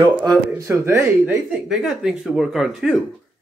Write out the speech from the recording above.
So they think they got things to work on too.